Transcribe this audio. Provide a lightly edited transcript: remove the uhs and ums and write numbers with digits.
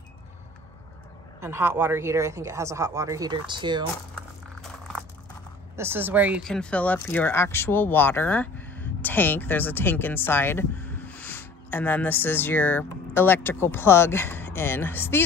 And hot water heater. I think it has a hot water heater too. This is where you can fill up your actual water tank. There's a tank inside. And then this is your electrical plug in.